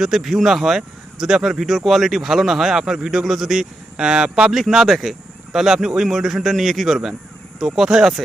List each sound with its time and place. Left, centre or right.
0.0 s speech: centre
4.5 s speech: centre